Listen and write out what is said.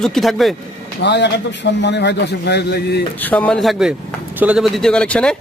সুযোগ কি থাকবে? ভাই, একাত্মক সম্মানে ভাই, দর্শক ভাইয়ের লাগি। সম্মানই থাকবে। চলে যাবো দ্বিতীয় কালেকশনে।